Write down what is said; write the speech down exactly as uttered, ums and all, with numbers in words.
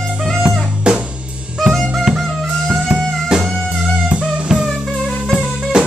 (no speech)